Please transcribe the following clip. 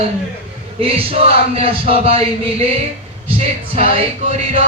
এসো আমরা সবাই মিলে স্বেচ্ছায় করি।